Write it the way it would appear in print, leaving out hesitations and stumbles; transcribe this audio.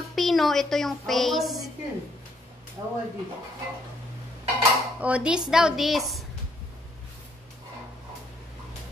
Pino, ito yung face. Oh, this daw, this.